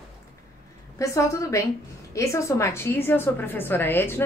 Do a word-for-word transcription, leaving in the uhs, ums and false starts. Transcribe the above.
Pessoal, tudo bem? Esse é o Somatize, eu sou a professora Edna.